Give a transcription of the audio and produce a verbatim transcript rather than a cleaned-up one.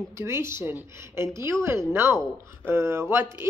Intuition, and you will know uh, what